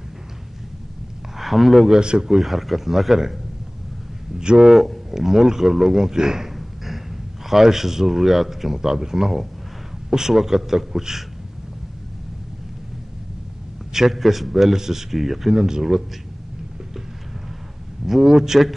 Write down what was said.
हम लोग ऐसे कोई हरकत न करें जो मुल्क और लोगों के ख्वाहिश ज़रूरियात के मुताबिक न हो। उस वक़्त तक कुछ चेक के बैलेंसेस की यकीनन ज़रूरत थी। वो चेक।